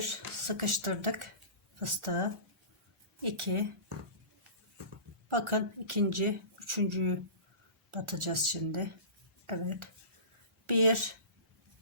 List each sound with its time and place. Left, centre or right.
0.0 s speech: right
3.2 s speech: right
5.3 s speech: right